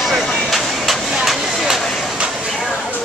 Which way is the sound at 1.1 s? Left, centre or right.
Centre.